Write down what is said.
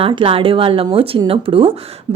ఆటలు ఆడేవాళ్ళము చిన్నప్పుడు.